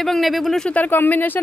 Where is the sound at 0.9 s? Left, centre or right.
Left.